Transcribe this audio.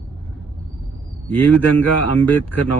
ఏ విధంగా అంబేద్కర్ను